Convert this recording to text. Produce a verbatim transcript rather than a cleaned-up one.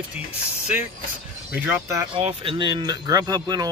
fifty-six. We dropped that off, and then Grubhub went